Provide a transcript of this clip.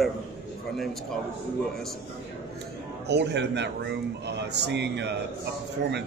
If our name is called, we will answer. Old head in that room, seeing a performance.